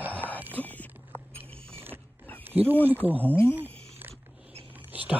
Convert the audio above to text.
You don't want to go home? Stop.